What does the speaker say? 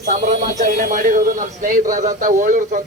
ಸಂಭ್ರಮಾಚರಣೆ ಮಾಡಿರೋದು ನಮ್ಮ ಸ್ನೇಹಿತರಾದಂತ ಓಳೂರು.